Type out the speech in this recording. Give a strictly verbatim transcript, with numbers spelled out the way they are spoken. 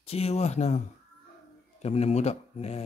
Ciwah na. Kami muda.